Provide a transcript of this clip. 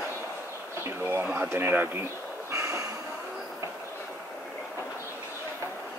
Y luego vamos a tener aquí.